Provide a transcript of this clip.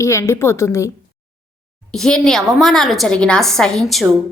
ఎండిపోతుంది. ఎన్ని అవమానాలు జరిగినా సహించు.